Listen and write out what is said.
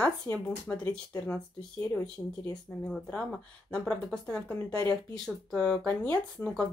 Сегодня будем смотреть 14-ю серию, очень интересная мелодрама. Нам, правда, постоянно в комментариях пишут конец, ну, как